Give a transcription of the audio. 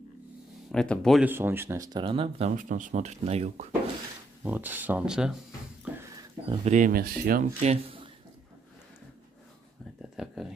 Это более солнечная сторона, потому что он смотрит на юг. Вот солнце. Время съемки. Это так.